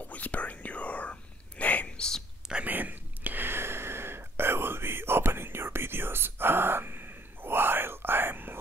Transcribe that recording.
Whispering your names. I mean, I will be opening your videos and while I'm